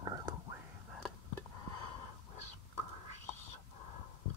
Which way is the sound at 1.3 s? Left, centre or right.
Left.